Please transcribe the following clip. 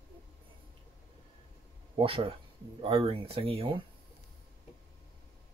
washer O-ring thingy on.